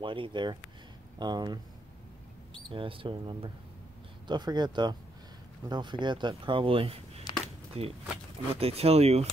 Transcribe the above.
Weddy there. Yeah, I still remember. Don't forget though. Don't forget that probably what they tell you